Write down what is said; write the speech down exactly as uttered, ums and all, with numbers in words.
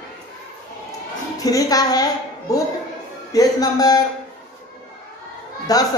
Three का है book, page number दस।